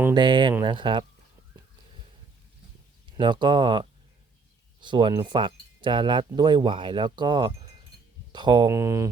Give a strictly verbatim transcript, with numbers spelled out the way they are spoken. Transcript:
แดงนะครับ แล้วก็ ส่วนฝักจะรัดด้วยหวายแล้วก็ ทอง